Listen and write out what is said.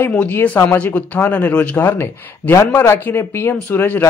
મોદીએ સામાજિક ઉત્થાન અને રોજગારને ધ્યાનમાં રાખીને પીએમ સૂરજ.